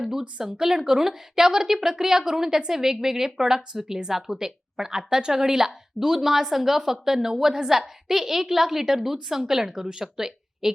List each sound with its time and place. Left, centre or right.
0.0 s a woman's voice: centre